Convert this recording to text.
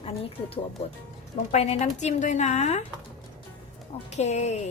อันนี้คือถั่วบดลงไปในน้ำจิ้มด้วยนะ โอเค